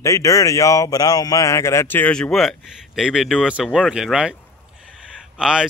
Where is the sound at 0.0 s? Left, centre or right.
Left.